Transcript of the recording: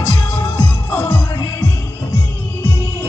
ઓઢણી.